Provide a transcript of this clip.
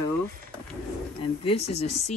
And this is a